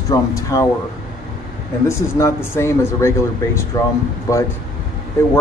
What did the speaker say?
Drum tower. And this is not the same as a regular bass drum, but it works.